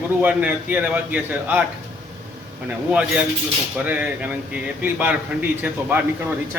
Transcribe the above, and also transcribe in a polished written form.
ગુરુવારને અત્યારે વાગ્યા છે 8 અને હું આજે આવી ગયો છું ઘરે, કારણ કે એટલી બહાર ઠંડી છે તો બહાર નીકળવાની ઈચ્છા.